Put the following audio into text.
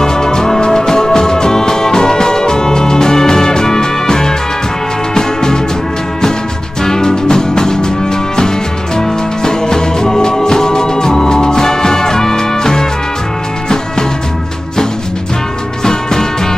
(no speech)